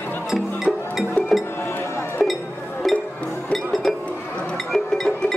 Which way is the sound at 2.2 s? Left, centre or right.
Centre.